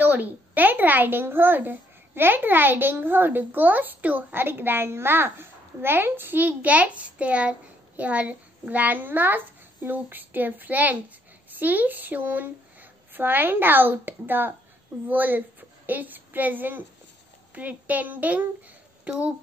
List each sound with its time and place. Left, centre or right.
0.0 s a child's voice: right